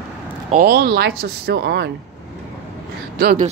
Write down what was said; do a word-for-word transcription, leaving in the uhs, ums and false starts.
All lights are still on. Look, there's